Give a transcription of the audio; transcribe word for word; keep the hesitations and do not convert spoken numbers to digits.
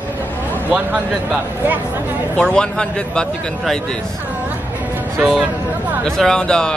one hundred baht. Yeah. For one hundred baht, you can try this. So, that's around uh,